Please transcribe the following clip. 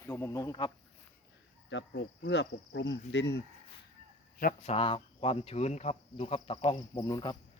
ดูมุมนู้นครับ จะปลูกเพื่อปกคลุมดิน รักษาความชื้นครับ ดูครับตากล้องมุมนู้นครับ